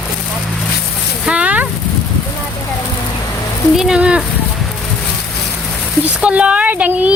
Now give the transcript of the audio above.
Ha? Hindi na nga. Diyos ko Lord, ang